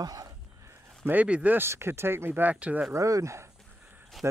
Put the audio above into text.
Maybe this could take me back to that road that